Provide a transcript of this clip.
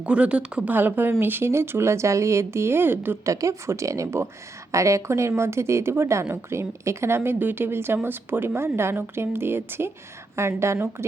গুঁড়ো দুধ খুব ভালোভাবে মিশিয়ে নিয়ে চুলা জ্বালিয়ে দিয়ে দুধটাকে ফুটিয়ে নেব। আর এখন এর মধ্যে দিয়ে দিব ডানো ক্রিম। এখানে আমি 2 টেবিল চামচ পরিমাণ ডানো ক্রিম দিয়েছি। আর ডানো ক্রিম।